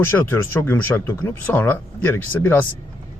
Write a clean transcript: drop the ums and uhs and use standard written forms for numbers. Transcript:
Boşa atıyoruz çok yumuşak dokunup sonra gerekirse biraz.